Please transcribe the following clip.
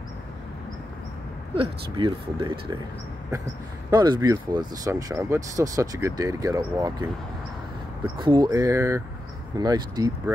It's a beautiful day today. Not as beautiful as the sunshine, but it's still such a good day to get out walking. The cool air, the nice deep breath.